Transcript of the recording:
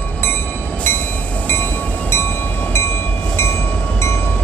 (no speech)